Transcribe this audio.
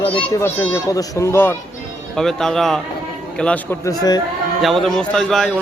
দেখতে পাচ্ছেন যে কত সুন্দর ভাবে তারা ক্লাস করতেছে। যে আমাদের মোস্তাফিজ ভাই।